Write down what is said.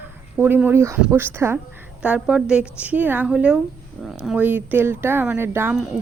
পড়িমড়ি অবস্থা। তারপর দেখছি না হলেও ওই তেলটা মানে ডাম।